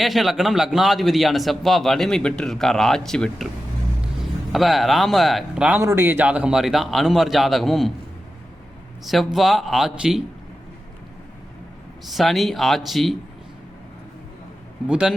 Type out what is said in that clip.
மேஷ லக்னம், லக்னாதிபதியான செவ்வாய் வலிமை பெற்று இருக்கார், ஆட்சி பெற்று. அப்போ ராமருடைய ஜாதகம் மாதிரி தான் அனுமார் ஜாதகமும். செவ்வாய் ஆட்சி, சனி ஆட்சி, புதன்.